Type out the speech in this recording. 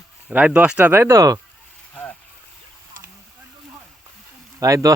রাত 10টা, তাই তো? রাত 10।